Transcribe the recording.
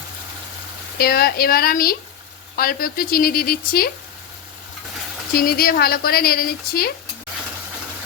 এবার আমি অল্প একটু চিনি দিয়ে দিচ্ছি। চিনি দিয়ে ভালো করে নেড়ে নিচ্ছি।